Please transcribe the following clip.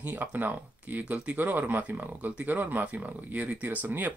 अपनाओ कि ये गलती करो और माफ़ी मांगो, गलती करो और माफ़ी मांगो, ये रीति रस्म नहीं।